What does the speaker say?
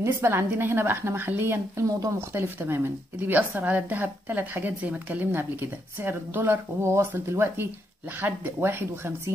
بالنسبة لعندنا هنا بقى إحنا محليا الموضوع مختلف تماما. اللي بيأثر على الذهب ثلاث حاجات زي ما اتكلمنا قبل كده: سعر الدولار وهو واصل دلوقتي لحد 51.